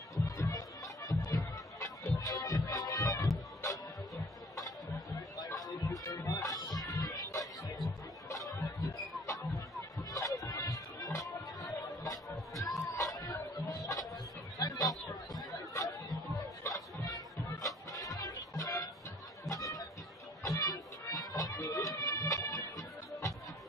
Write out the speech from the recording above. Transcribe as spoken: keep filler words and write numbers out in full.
All right, Mike, thank you very much.